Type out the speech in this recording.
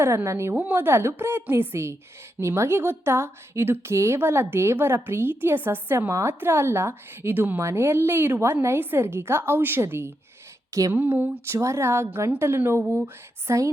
ನೀವು ಮೊದಲು ಪ್ರಯತ್ನಿಸಿ. ನಿಮಗೆ ಗೊತ್ತಾ, ಇದು ಕೇವಲ ದೇವರ ಪ್ರೀತಿಯ ಸಸ್ಯ ಮಾತ್ರ ಅಲ್ಲ, ಇದು ಮನೆಯಲ್ಲೇ ಇರುವ ನೈಸರ್ಗಿಕ ಔಷಧಿ. ಕೆಮ್ಮು, ಜ್ವರ, ಗಂಟಲು ನೋವು,.